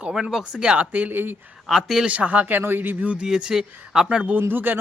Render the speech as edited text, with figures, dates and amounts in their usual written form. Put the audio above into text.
comment বক্সে গিয়ে আতেল সাহা কেন এই রিভিউ দিয়েছে, আপনার বন্ধু কেন